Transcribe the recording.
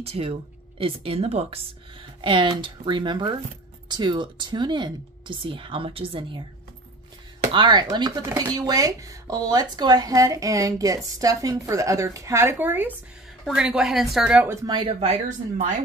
Is in the books. And remember to tune in to see how much is in here. All right, let me put the piggy away. Let's go ahead and get stuffing for the other categories. We're going to go ahead and start out with my dividers and my